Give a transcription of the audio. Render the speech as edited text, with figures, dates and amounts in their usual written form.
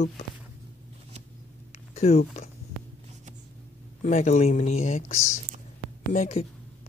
Coop, Megalliman EX, Mega.